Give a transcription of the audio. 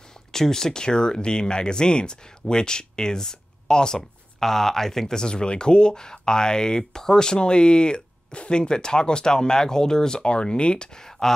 to secure the magazines, which is awesome. I think this is really cool. I personally think that taco style mag holders are neat.